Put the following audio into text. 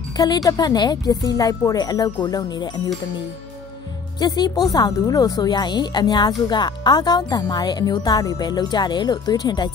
ကလေးတစ်ဖက်နဲ့ပစ္စည်းလိုက်ပို့တဲ့အလုပ်ကိုလုပ်နေတဲ့အမျိုးသမီး။ပစ္စည်းပို့ဆောင်သူလို့ဆိုရရင်အများစုကအားကောင်းသန်မာတဲ့အမျိုးသားတွေပဲလုပ်ကြတယ်လို့တွေးထင်တတ်။